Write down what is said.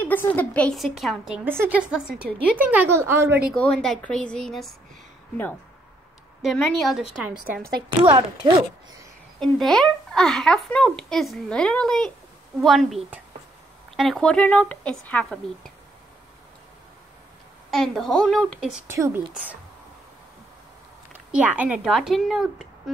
This is the basic counting. This is just lesson 2. Do you think I will already go in that craziness? No. There are many other timestamps, like 2 out of 2. In there, a half note is literally 1 beat. And a quarter note is half a beat. And the whole note is 2 beats. Yeah, and a dotted note.